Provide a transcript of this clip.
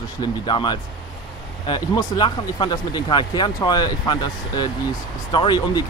So schlimm wie damals. Ich musste lachen, ich fand das mit den Charakteren toll, ich fand die Story um die